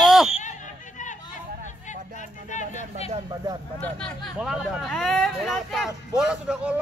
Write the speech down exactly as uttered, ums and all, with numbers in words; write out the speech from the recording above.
Badan, badan, badan, badan, badan. Bola lepas. Bola lepas. Bola sudah kolong.